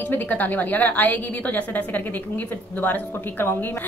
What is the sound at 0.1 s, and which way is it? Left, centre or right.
A woman's voice, left.